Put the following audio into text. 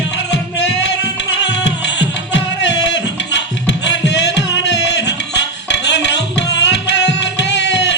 நன்னே நன்னா, நானே நன்னா, நன்னே நானே நன்னா, தன்னம் தானே.